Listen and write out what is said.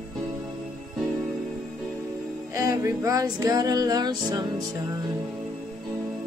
Everybody's gotta learn sometime.